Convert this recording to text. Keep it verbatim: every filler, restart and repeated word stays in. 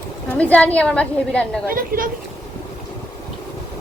আমি জানি আমার মাসি হেভি রান্না করে।